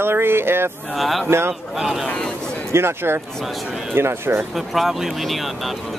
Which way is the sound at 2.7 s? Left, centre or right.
Right.